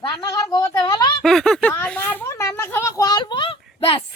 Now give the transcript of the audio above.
রান্নাঘর গোবরতে ভালো, মাছ মারবো, রান্না খাবো, খোয়ালবো, ব্যাস।